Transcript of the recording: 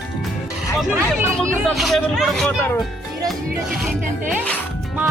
ఇద్దరు ముగ్గురు సబ్స్క్రైబర్లు కూడా పోతారు. ఈరోజు వీడియో వచ్చేసి ఏంటంటే మా